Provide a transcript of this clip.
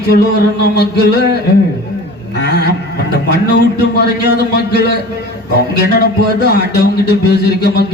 சொல்ல வரணும் மக்களை, நான் அந்த மண்ணை விட்டு மறைக்காத மக்களை, அவங்க என்னென்ன பார்த்து ஆண்டவங்கிட்ட பேசியிருக்க மக்கள்.